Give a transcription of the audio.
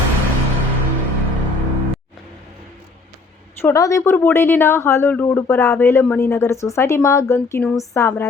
Chhota Udepur બોડેલીના Halol road ઉપર આવેલ મણિનગર સોસાયટીમાં ગંદકીનું સામ્રાજ્ય.